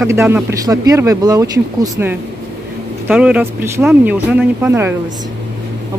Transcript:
Когда она пришла первая, была очень вкусная. Второй раз пришла, мне уже она не понравилась. А